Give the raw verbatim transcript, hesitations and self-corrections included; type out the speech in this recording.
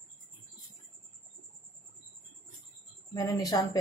मैंने निशान।